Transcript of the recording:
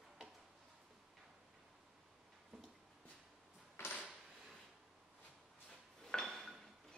(no speech)